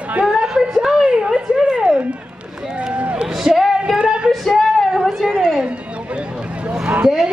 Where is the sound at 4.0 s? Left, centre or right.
Right.